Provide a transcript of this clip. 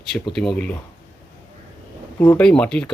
প্রতিমাগুলো পুরোটাই মাটির।